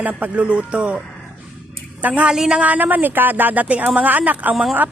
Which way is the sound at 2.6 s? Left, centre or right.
Right.